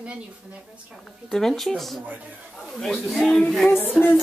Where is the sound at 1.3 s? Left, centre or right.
Centre.